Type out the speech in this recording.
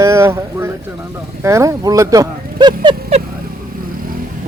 എങ്ങനെ ബുള്ളറ്റോ?